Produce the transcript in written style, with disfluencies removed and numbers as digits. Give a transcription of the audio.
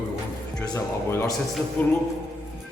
Uyğun gözəl aboylar seçilib vurulub.